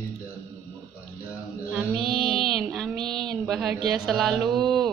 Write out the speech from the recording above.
Dan umur panjang dan Amin, amin. Bahagia selalu.